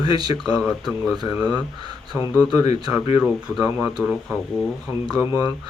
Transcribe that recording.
회식과 같은 것에는 성도들이 자비로 부담하도록 하고 헌금은